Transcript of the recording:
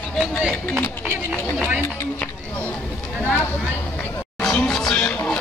Runde in 4 Minuten 53. Danach 15.